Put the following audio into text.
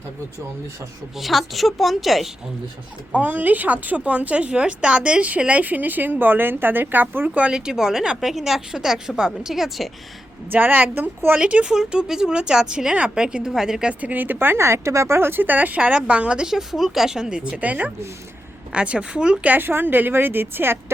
থাকবে হচ্ছে only 750। 750। Only 750। Only 750 viewers. তাদের সেলাই ফিনিশিং বলেন, তাদের কাপড় কোয়ালিটি বলেন, আপনারা কিন্তু 100-তে 100 পাবেন, ঠিক আছে? যারা একদম quality full two পিসগুলো চাচ্ছিলেন, আপনারা কিন্তু ভাইদের কাছ থেকে নিতে পারেন। আর একটা ব্যাপার হচ্ছে, তারা সারা বাংলাদেশে full cash on দিচ্ছে, তাই না? আচ্ছা, full cash on delivery দিচ্ছে একটা।